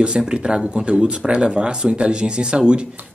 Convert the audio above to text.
Eu sempre trago conteúdos para elevar a sua inteligência em saúde.